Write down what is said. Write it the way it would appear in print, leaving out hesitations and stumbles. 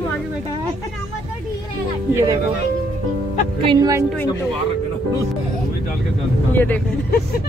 ये देखो, twin 1 twin 2। ये देखो।